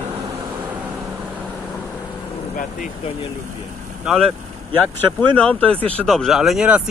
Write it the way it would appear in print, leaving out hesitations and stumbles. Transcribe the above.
Kurwa, tych to nie lubię. No ale jak przepłyną, to jest jeszcze dobrze, ale nieraz.